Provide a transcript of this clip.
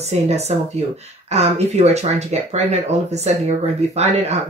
Saying that some of you, if you are trying to get pregnant, all of a sudden you're going to be finding out.